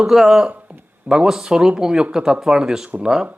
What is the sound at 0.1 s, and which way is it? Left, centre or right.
Speech, centre.